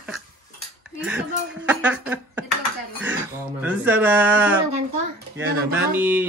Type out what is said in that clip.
Yung sabaw, kuya. Itlog ka rin. Ang sarap! Ng ganito? Yan o, Mami.